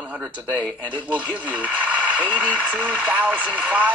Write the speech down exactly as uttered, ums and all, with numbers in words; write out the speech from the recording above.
Hundred today, and it will give you eighty-two thousand five.